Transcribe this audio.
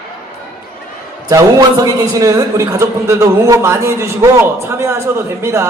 자, 응원석에 계시는 우리 가족분들도 응원 많이 해주시고 참여하셔도 됩니다.